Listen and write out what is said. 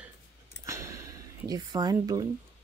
You find blue?